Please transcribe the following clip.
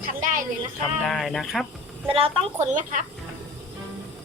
ทำได้เลยนะครับ ทำได้นะครับ แต่เราต้องคนไหมครับ